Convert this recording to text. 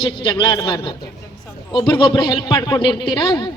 ಜಗಳ ಆಡಬಾರ್ದು. ಒಬ್ರಿಗೊಬ್ರು ಹೆಲ್ಪ್ ಮಾಡ್ಕೊಂಡಿರ್ತೀರಾ?